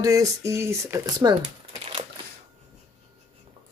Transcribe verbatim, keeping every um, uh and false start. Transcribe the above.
This is smell.